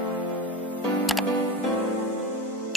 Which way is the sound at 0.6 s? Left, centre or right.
Left.